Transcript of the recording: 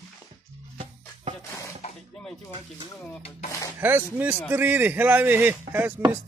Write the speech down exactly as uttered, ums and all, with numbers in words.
Has mistri ni helai mi hi has mistri.